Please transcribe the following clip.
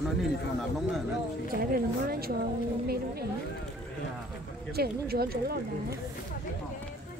Nó nên cho nó lông nè. Trái về nó lên cho mẹ luôn này. Trẻ nên cho lo đó.